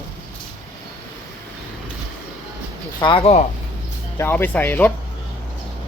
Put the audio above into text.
ลูกค้าก็ จะเอาไปใส่รถ